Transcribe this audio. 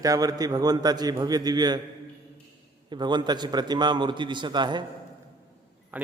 त्यावरती भगवंताची भव्य दिव्य भगवंताची प्रतिमा मूर्ती दिसत आहे. आणि.